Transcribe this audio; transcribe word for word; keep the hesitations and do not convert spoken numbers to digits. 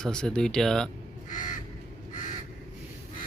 আছে দুইটা।